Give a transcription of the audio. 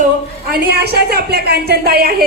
आणि अशाच आपल्या कांचनताई आहेत.